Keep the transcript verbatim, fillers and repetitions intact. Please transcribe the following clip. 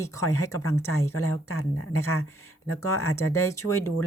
คอยให้กำลังใจก็แล้วกันนะคะ แล้วก็อาจจะได้ช่วยดู